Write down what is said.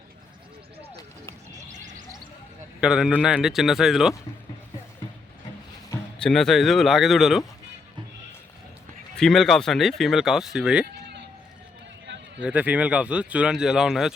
ఇక్కడ రెండు ఉన్నాయండి చిన్న సైజులో, చిన్న సైజు లాగదూడలు, ఫీమేల్ కాఫ్స్ అండి. ఫీమేల్ కాఫ్స్ ఇవి. ఇవైతే ఫీమేల్ కాఫ్స్ చూడండి ఎలా ఉన్నాయో.